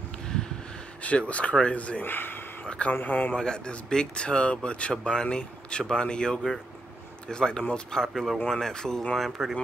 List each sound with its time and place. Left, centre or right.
1.0 s speech: left
2.0 s speech: left
2.6 s a sound: left
2.9 s speech: left
3.3 s speech: centre
9.1 s speech: centre